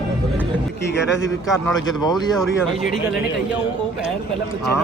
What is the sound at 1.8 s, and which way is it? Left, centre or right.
Speech, centre.